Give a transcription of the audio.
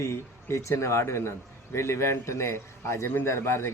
ఈ చిన్నవాడు విన్నాను. వెళ్ళి వెంటనే ఆ జమీందారు భార్య దగ్గర.